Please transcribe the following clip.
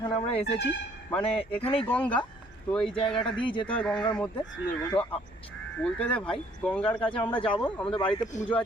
এখানে আমরা এসেছি, মানে এখানেই গঙ্গা, তো এই জায়গাটা দিয়েই যেতে হয় গঙ্গার মধ্যে। তো বলতে দে ভাই, গঙ্গার কাছে আমরা যাব, আমাদের বাড়িতে পুজো আছে।